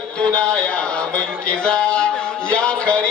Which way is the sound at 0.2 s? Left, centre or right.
Left.